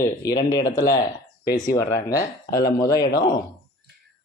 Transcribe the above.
இரண்டு இடத்துல பேசி வர்றாங்க. அதில் முதல் இடம்.